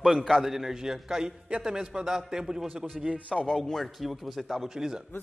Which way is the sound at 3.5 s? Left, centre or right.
Centre.